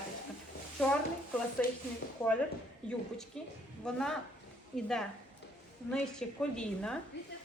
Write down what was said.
Чорний класичний колір юбочки. Вона йде нижче коліна.